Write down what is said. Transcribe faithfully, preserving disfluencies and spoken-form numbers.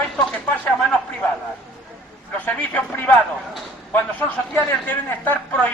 Esto que pase a manos privadas. Los servicios privados, cuando son sociales, deben estar prohibidos.